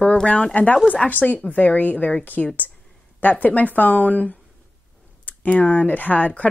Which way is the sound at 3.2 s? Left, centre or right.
Left.